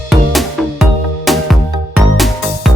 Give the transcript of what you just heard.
(no speech)